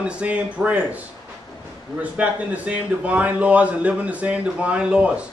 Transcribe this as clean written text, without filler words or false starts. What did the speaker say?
The same prayers. You're respecting the same divine laws and living the same divine laws.